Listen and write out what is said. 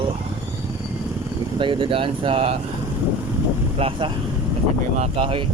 Dito tayo dadaan sa plaza kasi may mga kahoy.